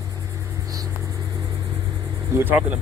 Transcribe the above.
We were talking